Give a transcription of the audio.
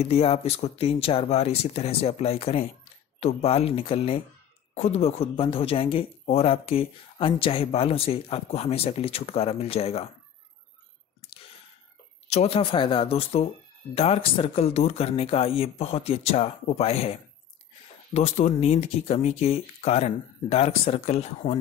यदि आप इसको 3-4 बार इसी तरह से अप्लाई करें तो बाल निकलने खुद ब खुद बंद हो जाएंगे और आपके अनचाहे बालों से आपको हमेशा के लिए छुटकारा मिल जाएगा। चौथा फ़ायदा दोस्तों, डार्क सर्कल दूर करने का ये बहुत ही अच्छा उपाय है। दोस्तों, नींद की कमी के कारण डार्क सर्कल होने।